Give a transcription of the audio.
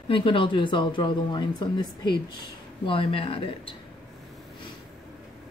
I think what I'll do is I'll draw the lines on this page while I'm at it.